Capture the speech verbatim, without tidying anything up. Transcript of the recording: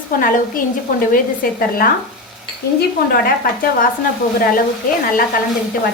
Spoon அளவுக்கு இஞ்சி பூண்டு விழுது சேர்த்துடலாம். இஞ்சி பூண்டோட பச்சை வாசனை போகிற அளவுக்கு நல்லா கலந்து விட்டு.